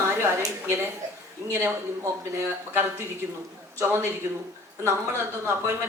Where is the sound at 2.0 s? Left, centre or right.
Right.